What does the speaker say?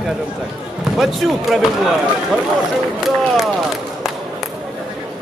Скажем так. Пацюк пробивает. Хороший удар.